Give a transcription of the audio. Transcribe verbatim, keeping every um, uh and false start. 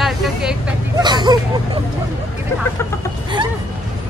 Cake packing.